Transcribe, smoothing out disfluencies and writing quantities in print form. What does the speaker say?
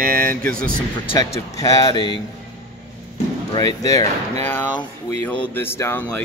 And gives us some protective padding right there. Now we hold this down like